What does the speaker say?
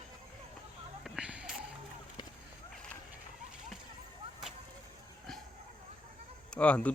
ও।